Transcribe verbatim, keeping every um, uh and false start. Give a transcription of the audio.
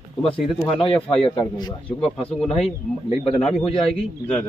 तो मैं सीधे तुम्हारा नाम F I R कर दूंगा, क्योंकि मैं फंसूंगा नहीं, मेरी बदनामी हो जाएगी।